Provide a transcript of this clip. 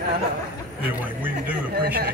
Anyway, we do appreciate.